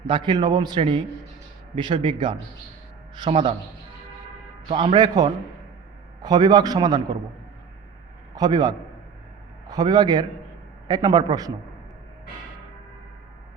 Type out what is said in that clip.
দাখিল নবম শ্রেণী, বিষয় বিজ্ঞান, সমাধান। তো আমরা এখন খ বিভাগ সমাধান করব। খ বিভাগের 1 নম্বর প্রশ্ন।